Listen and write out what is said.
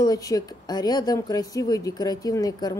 Елочек, а рядом красивые декоративные кормушки.